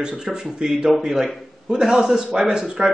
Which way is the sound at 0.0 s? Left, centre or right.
Centre.